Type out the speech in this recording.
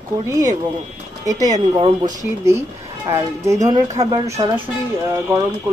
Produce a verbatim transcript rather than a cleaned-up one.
করি এবং এটাই আমি গরম বসিয়ে দিই। আর যেই ধরনের খাবার সরাসরি গরম।